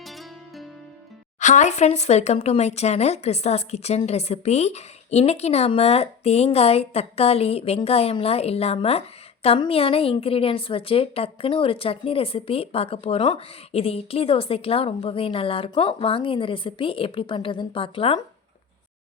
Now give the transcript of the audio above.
Hi friends, welcome to my channel Krisa's kitchen recipe. இன்றைக்கி நாம் தேங்காய், தக்காளி, வெங்காயம்லாம் இல்லாமல் கம்மியான இன்க்ரீடியன்ட்ஸ் வச்சு டக்குன்னு ஒரு சட்னி ரெசிபி பார்க்க போகிறோம். இது இட்லி தோசைக்கெலாம் ரொம்பவே நல்லாயிருக்கும். வாங்க இந்த ரெசிபி எப்படி பண்ணுறதுன்னு பார்க்கலாம்.